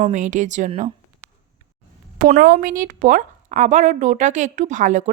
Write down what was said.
মিনিটের জন্য। 15 মিনিট পর আবারও ডোটাকে একটু ভালো করে।